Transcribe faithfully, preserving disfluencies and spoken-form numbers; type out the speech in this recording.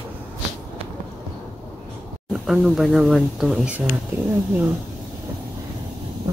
Ano ba naman tong isa? Tingnan nyo.